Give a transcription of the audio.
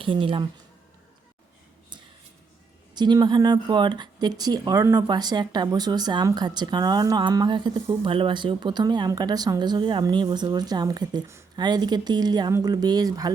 নিলাম। চিনি মাখানোর পর দেখছি অরণ্য পাশে একটা বসে বসে আম খাচ্ছে, কারণ অরণ্য আম মাখা খেতে খুব ভালোবাসে। ও প্রথমে আম কাটার সঙ্গে সঙ্গে আম নিয়ে বসে পড়ছে আম খেতে। আর এদিকে তিল দিয়ে আমগুলো বেশ ভালো।